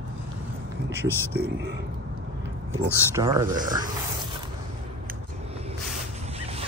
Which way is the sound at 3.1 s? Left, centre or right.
Centre.